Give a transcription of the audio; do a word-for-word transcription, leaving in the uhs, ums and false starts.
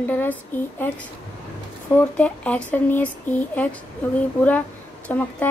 ई x. Fourth है एक्सरनियस ई x, जो कि पूरा चमकता है।